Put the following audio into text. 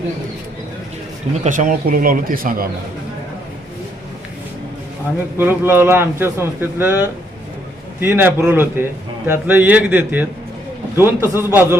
तुम्ही कशामुळे कुलूप लावलं ते सांगा आम्हाला. आम्ही कुलूप लावला, आमच्या संस्थेतलं तीन अप्रुव्हल होते, त्यातलं एक देते, दोन तसंच बाजूला.